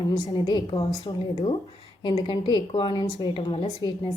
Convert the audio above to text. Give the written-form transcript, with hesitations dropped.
Onions అనేది ఎక్కువ అవసరం లేదు, ఎందుకంటే ఎక్కువ ఆనియన్స్ వేయటం వల్ల స్వీట్నెస్.